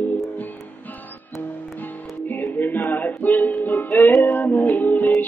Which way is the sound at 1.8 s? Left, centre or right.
Left.